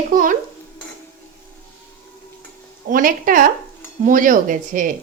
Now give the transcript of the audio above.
দেখুন অনেকটা মজেও গেছে।